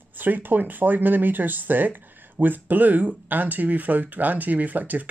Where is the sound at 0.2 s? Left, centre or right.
Right.